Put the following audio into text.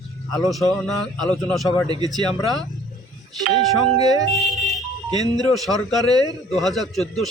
আলোচনা সভা ডেকেছি আমরা। সেই সঙ্গে কেন্দ্র সরকারের 2014।